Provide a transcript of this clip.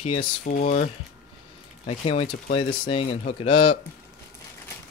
PS4. I can't wait to play this thing and hook it up.